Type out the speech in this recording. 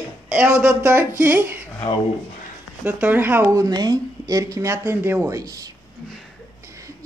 É o doutor aqui? Raul. Doutor Raul, né? Ele que me atendeu hoje.